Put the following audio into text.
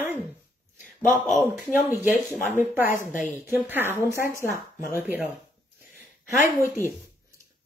បងប្អូនខ្ញុំនិយាយខ្ញុំអត់មានប្រែសម្ដីខ្ញុំថាហ៊ុនសែនស្លាប់100%ហើយមួយទៀត។